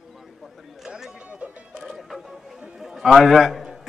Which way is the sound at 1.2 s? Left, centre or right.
Right.